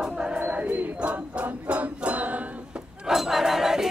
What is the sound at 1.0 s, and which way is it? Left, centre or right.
Music, right.